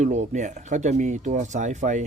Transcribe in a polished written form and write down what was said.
ยุโรปเนี่ยเขาจะมีตัวสายไฟ